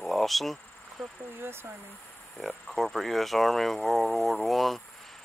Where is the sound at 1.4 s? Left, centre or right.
Right.